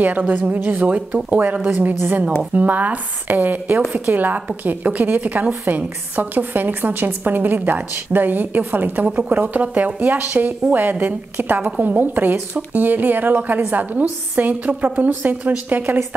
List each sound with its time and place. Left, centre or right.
0.0 s a woman's voice: right